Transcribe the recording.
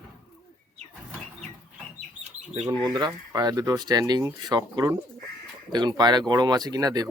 দেখুন বন্ধুরা, পায়রা দুটো স্ট্যান্ডিং শখ করুন। দেখুন পায়রা গরম আছে কিনা দেখুন।